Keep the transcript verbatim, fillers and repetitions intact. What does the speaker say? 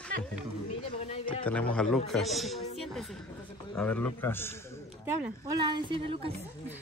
Aquí tenemos a Lucas. Siéntese. A ver, Lucas. Te habla. Hola, decirle Lucas.